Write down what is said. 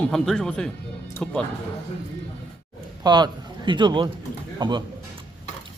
한번 드셔보세요. 컵밥. 파 휘저어 한번.